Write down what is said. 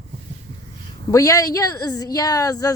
Бо я за.